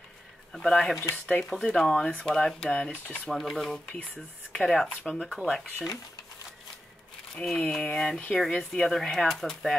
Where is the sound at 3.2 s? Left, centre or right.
Centre.